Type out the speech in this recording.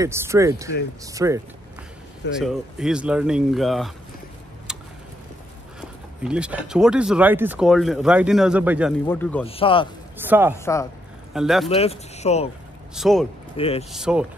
Straight. Straight. Straight. So he's learning English. So what is right is called right in Azerbaijani? What do you call? Sağ. Sağ. Sağ. And left? Left, sol. Sol. Yes. Sol.